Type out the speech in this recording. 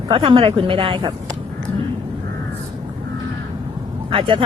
เขาทำอะไรคุณไม่ได้ครับ อาจจะ